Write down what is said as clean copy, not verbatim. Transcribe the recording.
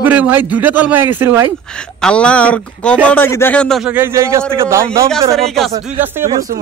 রে ভাই, দুইটা তাল পাইয়া গেছে রে ভাই। আল্লাহ, আর কপালটা কি দেখেন দর্শক, এই যে এই গাছ থেকে দাম দাম করে পড়তেছে। দুই গাছ থেকে পড়ছে।